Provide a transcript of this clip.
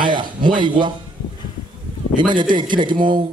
Aya, mwaigwa. Nimanyete eki naki.